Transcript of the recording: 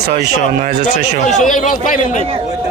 600, 9600। এই মাছ পাইবেন।